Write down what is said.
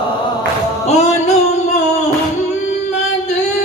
ओनू मोहम्मद।